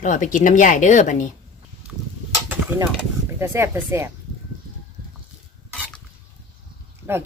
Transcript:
รอไปกินนำยายเด้อบัดนี้ พี่น้อง เป็นตาแซ่บตาแซ่บ